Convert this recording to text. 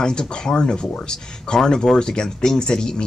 Kinds of carnivores. Carnivores, again, things that eat meat.